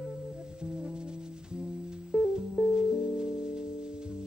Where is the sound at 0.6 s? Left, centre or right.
Right.